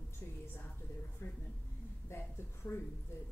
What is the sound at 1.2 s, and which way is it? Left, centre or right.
A woman's voice, left.